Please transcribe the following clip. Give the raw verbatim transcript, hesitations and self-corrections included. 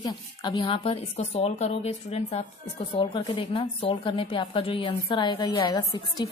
ठीक है। अब यहाँ पर इसको सॉल्व करोगे स्टूडेंट्स, आप इसको सॉल्व करके देखना, सॉल्व करने पे आपका जो ये आंसर आएगा ये आएगा सिक्सटी।